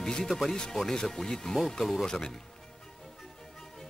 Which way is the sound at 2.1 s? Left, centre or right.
Centre.